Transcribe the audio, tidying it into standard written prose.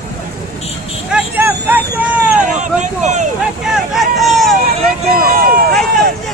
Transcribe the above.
ಬೇಕೇ ಬೇಕು. ಬೇಕೇ ಬೇಕು. ರೈತ.